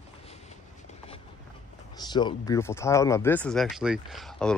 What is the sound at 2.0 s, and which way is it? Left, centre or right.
Speech, centre.